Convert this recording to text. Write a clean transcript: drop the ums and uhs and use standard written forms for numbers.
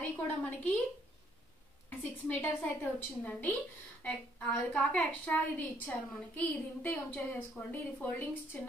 కూడా మనకి 6 మీటర్స్ అయితే వచ్చిందండి. అది కాక ఎక్స్ట్రా ఇది ఇచ్చారు మనకి. ఇది ఇంతే ఉంచేసేసుకోండి. ఇది ఫోల్డింగ్స్ చిన్న.